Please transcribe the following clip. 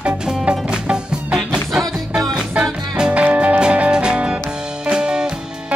난 미소 짓고 있었네.